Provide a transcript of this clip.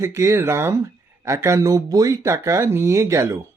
থেকে রাম 91 টাকা নিয়ে গেল।